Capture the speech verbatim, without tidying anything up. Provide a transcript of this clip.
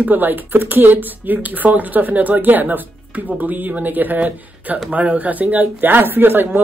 Like for the kids, you, you throwing some stuff in there, it's like, yeah, enough people believe and they get hurt. Mario cussing, like that feels like more.